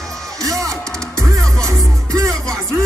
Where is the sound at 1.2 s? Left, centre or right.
Right.